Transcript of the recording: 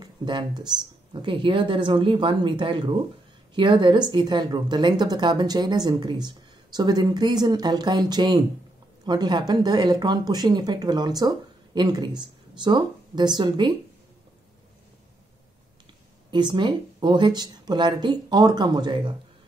Than this. Okay, here there is only one methyl group. Here there is ethyl group. The length of the carbon chain has increased. So with increase in alkyl chain, what will happen? The electron pushing effect will also increase. So this will be, इसमें OH polarity और कम हो जाएगा.